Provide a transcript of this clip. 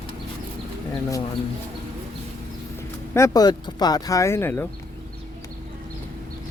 แน่นอน แม่เปิดฝาท้ายให้หน่อยแล้ว